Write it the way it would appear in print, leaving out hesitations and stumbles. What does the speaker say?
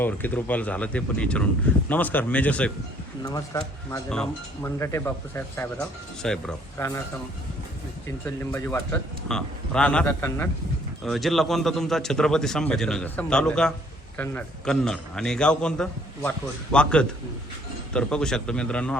किती रुपयाला झालं ते पण विचारून. नमस्कार मेजर साहेब. नमस्कार, माझं नाव मनराटे बापूसाहेब साहेबराव. साहेबराव. राहणार चिंचोली लिंबाजी वाटत. हां, राहणार? कन्नड. जिल्हा कोणता तुमचा? छत्रपती संभाजीनगर. संभाजीनगर. तालुका? कन्नड. कन्नड. आणि गाव कोणतं? वाटवत. वाकद. तर बघू शकता मित्रांनो.